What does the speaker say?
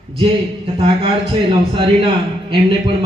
જે કથાકાર છે નવસારીના, એમને પણ.